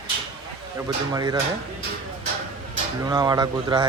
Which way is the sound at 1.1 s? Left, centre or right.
Centre.